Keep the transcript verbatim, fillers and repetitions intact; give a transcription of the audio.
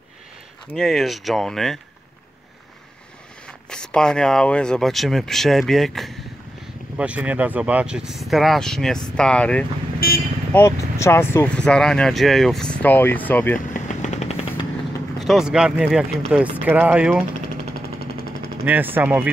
Niejeżdżony. Wspaniały. Zobaczymy przebieg. Chyba się nie da zobaczyć. Strasznie stary. Od czasów zarania dziejów stoi sobie. Kto zgadnie, w jakim to jest kraju? Niesamowite.